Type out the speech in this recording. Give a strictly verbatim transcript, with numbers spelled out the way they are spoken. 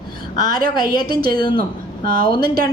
ആരോ കയ്യേറ്റം ചെയ്തതെന്നും ഒന്നും രണ്ടും.